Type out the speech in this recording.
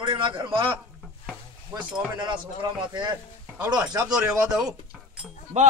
ના ઘરમાં કોઈ 100 મહિનાના છોકરા માથે આવડો હિસાબ તો રહેવા દઉં.